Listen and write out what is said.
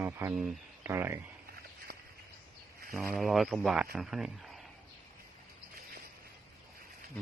พันเท่าไหร่ หน่อละ100 กว่าบาทนะครับนี่